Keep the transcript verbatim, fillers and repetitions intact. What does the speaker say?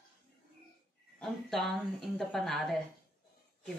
Und dann in der Panade.